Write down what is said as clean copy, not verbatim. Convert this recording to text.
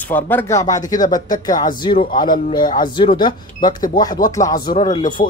اصفار. برجع بعد كده بتك على ال zero، على ال zero ده بكتب واحد واطلع على الزرار اللي فوق.